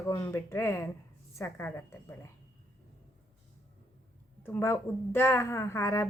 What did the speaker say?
ತಗೊಂಡ್ಬಿಟ್ರೆ ಸಾಕಾಗತ್ತೆ ಬಳೆ. ತುಂಬ ಉದ್ದ ಹಾರ.